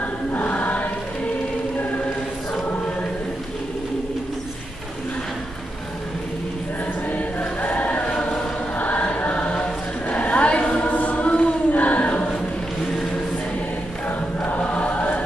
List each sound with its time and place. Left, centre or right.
0.0 s choir: left
2.5 s choir: left
7.1 s choir: left
8.1 s music: centre
8.7 s choir: left
14.0 s choir: left